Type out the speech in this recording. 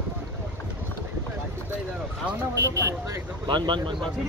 बांध बांध बांध बांध.